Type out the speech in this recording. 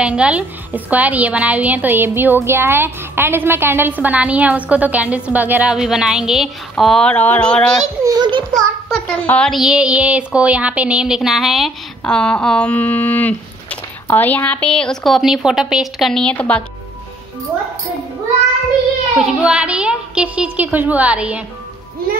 Triangle square ये बनाए हुए हैं, तो ये भी हो गया है। एंड इसमें कैंडल्स बनानी है उसको, तो कैंडल्स वगैरह भी बनाएंगे। और मुझे बहुत पसंद। और ये इसको यहाँ पे नेम लिखना है और यहाँ पे उसको अपनी फ़ोटो पेस्ट करनी है। तो बाकी बहुत खुशबू आ रही है। खुशबू आ रही है? किस चीज़ की खुशबू आ रही है?